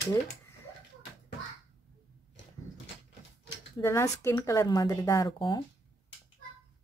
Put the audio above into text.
இருக்குது. இதெல்லாம் skin colour மாதிரி தான் இருக்கும்.